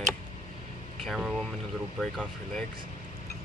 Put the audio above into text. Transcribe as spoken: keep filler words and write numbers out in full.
Camera woman a little break off her legs.